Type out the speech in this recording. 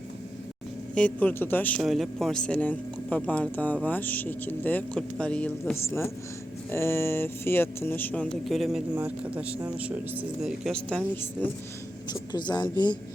Evet, burada da şöyle porselen kupa bardağı var. Şu şekilde kulpları yıldızlı. Fiyatını şu anda göremedim arkadaşlar ama şöyle sizlere göstermek istedim. Çok güzel bir